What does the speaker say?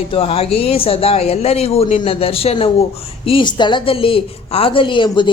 ಹಾಗೆಯೇ ಸದಾ ಎಲ್ಲರಿಗೂ ನಿನ್ನ ದರ್ಶನವು ಈ ಸ್ಥಳದಲ್ಲಿ ಆಗಲಿ ಎಂಬುದೇ.